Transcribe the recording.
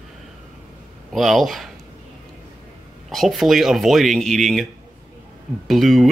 Well, hopefully avoiding eating blue